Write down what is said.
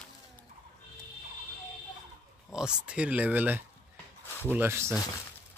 অস্থির লেভেলে ফুল আসছে।